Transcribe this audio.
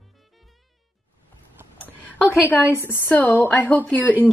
Okay guys, so I hope you